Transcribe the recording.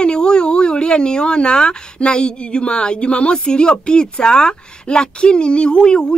Ni huyu huyu uliyeniona na Jumamosi iliyopita, lakini ni huyu huyu.